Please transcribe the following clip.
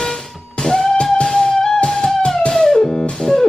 (no speech)